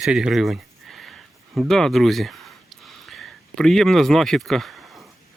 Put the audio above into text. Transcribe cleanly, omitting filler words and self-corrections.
Гривень. Да, друзі. Приємна знахідка.